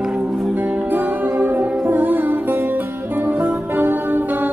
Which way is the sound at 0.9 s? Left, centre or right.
Right.